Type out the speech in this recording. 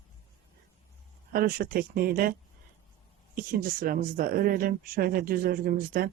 Haroşa tekniğiyle ikinci sıramızda örelim. Şöyle düz örgümüzden.